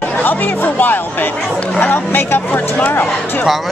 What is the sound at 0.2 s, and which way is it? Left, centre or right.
Speech, left.